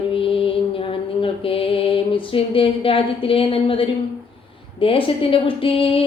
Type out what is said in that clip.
ഞാൻ നിങ്ങൾക്ക് മിസ്രയീം രാജ്യത്തിലെ നന്മ തരും. ദേശത്തിന്റെ പുഷ്ടി.